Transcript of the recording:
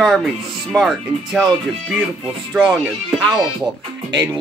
Charming, smart, intelligent, beautiful, strong, and powerful, and